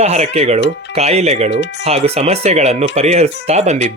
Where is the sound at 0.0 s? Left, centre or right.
Right.